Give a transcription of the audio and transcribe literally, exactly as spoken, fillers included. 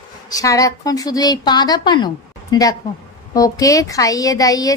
সারাক্ষণ শুধু এই পা দাপানো। দেখো ওকে খাইয়ে দাইয়ে।